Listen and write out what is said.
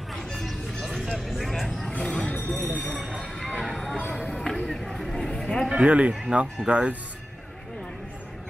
Really, now guys.